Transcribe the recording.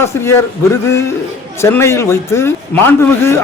ஆசிரியர் விருது சென்னையில் வைத்து மாண்புமிகு.